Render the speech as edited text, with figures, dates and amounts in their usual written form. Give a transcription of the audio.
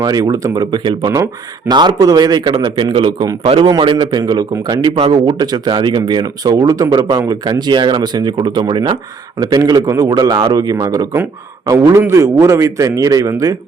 மாதிரி உளுத்தம்பருப்பு ஹெல்ப் பண்ணும். 40 வயதை கடந்த பெண்களுக்கும் பருவம் அடைந்த பெண்களுக்கும் கண்டிப்பாக ஊட்டச்சத்து அதிகம் வேணும். ஸோ உளுத்தம்பருப்பு அவங்களுக்கு கஞ்சியாக நம்ம செஞ்சு கொடுத்தோம் அப்படின்னா அந்த பெண்களுக்கு வந்து உடல் ஆரோக்கியமாக இருக்கும். உளுந்து ஊற வைத்த நீரை வந்து